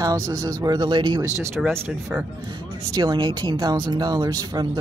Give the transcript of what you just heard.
Houses is where the lady who was just arrested for stealing $18,000 from the